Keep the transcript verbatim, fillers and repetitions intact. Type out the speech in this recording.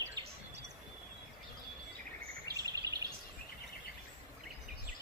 (no speech)